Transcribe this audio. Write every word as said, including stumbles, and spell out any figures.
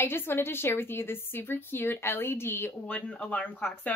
I just wanted to share with you this super cute L E D wooden alarm clock. So